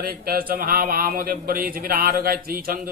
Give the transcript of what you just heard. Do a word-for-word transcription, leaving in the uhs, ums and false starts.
महावामदेव्री शिबिरार गायत्री छन्द।